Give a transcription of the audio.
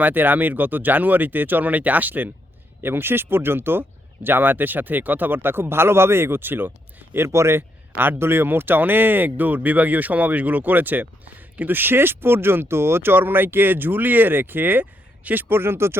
জামায়াতের আমির গত জানুয়ারিতে চরমোনাইতে আসলেন এবং শেষ পর্যন্ত জামায়াতের সাথে কথাবার্তা খুব ভালোভাবে এগোচ্ছিল। এরপরে ৮ দলীয় মোর্চা অনেক দূর বিভাগীয় সমাবেশগুলো করেছে, কিন্তু শেষ পর্যন্ত চরমোনাইকে ঝুলিয়ে রেখে শেষ পর্যন্ত।